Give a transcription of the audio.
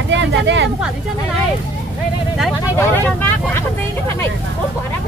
Tiền, trả tiền. Quả dưới chân này. Đấy, ba quả con gì cái thằng này, bốn quả.